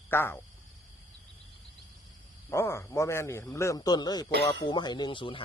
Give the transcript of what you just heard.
9 อ๋อ บ่แม่นนี่ เริ่มต้นเลย เพราะว่าปู่มาให้ 105